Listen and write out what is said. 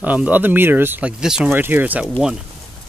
The other meters, like this one right here, is at 1.